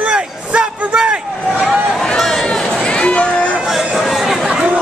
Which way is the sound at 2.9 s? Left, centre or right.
Left.